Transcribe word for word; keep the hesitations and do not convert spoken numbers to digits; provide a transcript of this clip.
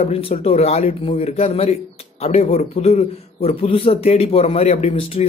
அப்படின்னு சொல்லிட்டு ஒரு ஹாலிவுட் மூவி இருக்குது. அது மாதிரி அப்படியே ஒரு புது ஒரு புதுசாக தேடி போகிற மாதிரி அப்படியே மிஸ்ட்ரி.